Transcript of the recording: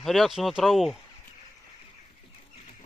Реакцию на траву.